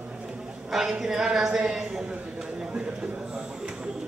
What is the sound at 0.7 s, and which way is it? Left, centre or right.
A man's voice, centre.